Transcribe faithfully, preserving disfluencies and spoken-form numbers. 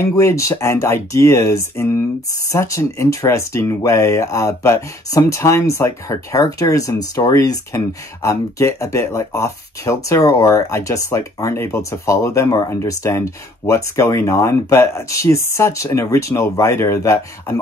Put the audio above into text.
Language and ideas in such an interesting way, uh, but sometimes like her characters and stories can um, get a bit like off kilter, or I just like aren't able to follow them or understand what's going on. But she is such an original writer that I'm